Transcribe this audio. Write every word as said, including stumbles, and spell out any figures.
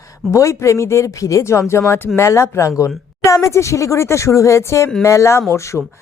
বই প্রেমীদের ভিড়ে জমজমাট মেলা প্রাঙ্গণ। আমেজে শিলিগুড়িতে শুরু হয়েছে মেলা মরশুম।